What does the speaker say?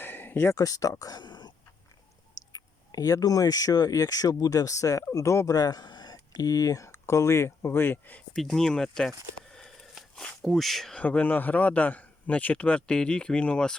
Якось так. Я думаю, що якщо буде все добре, і коли ви піднімете кущ винограда, на четвертий рік він у вас